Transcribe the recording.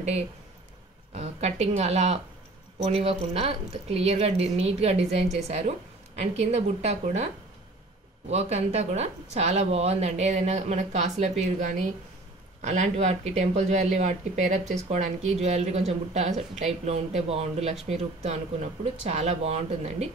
అంటే కట్టింగ్ అలా పోనివ్వకుండా క్లియర్గా నీట్గా డిజైన్ చేశారు. అండ్ కింద బుట్ట కూడా వర్క్ అంతా కూడా చాలా బాగుందండి. ఏదైనా మనకు కాసుల పేరు కానీ అలాంటి వాటికి, టెంపుల్ జ్యువెలరీ వాటికి పేరప్ చేసుకోవడానికి జ్యువెలరీ కొంచెం బుట్ట టైప్లో ఉంటే బాగుండు లక్ష్మీ రూప్తో అనుకున్నప్పుడు చాలా బాగుంటుందండి.